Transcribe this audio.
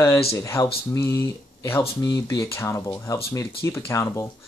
It helps me be accountable, helps me to keep accountable.